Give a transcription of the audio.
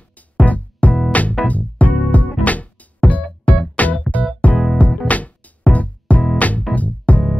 (no speech)